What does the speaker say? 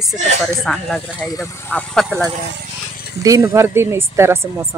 इससे तो परेशान लग रहा है, एकदम आफत लग रहा है। दिन भर दिन इस तरह से मौसम।